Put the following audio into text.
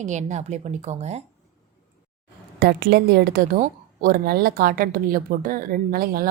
நீங்கள் எண்ணெய் அப்ளை பண்ணிக்கோங்க. தட்டுலேருந்து எடுத்ததும் ஒரு நல்ல காட்டன் துணியில் போட்டு 2 நாளைக்கு நல்லா.